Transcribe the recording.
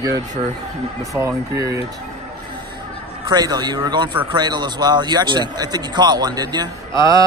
Good for the following periods. Cradle, you were going for a cradle as well. You actually, I think you caught one, didn't you?